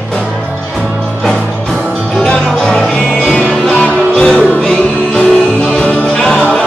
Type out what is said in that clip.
And I don't wanna end like a movie.